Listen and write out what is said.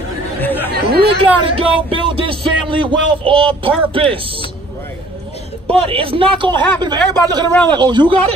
We got to go build this family wealth on purpose. But it's not going to happen if everybody looking around like, oh, you got it?